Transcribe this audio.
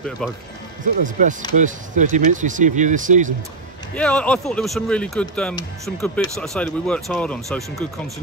Bit of both. I thought that was the best first 30 minutes we've seen for you this season. Yeah, I thought there were some really good, some good bits that I say that we worked hard on. So some good continuity.